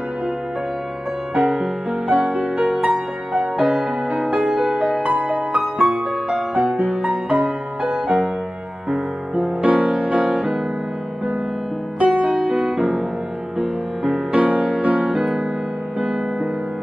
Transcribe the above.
(no speech)